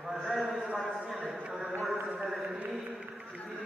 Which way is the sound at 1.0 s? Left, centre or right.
Centre.